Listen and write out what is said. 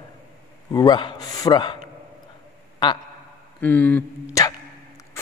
R, fr, A, N, T.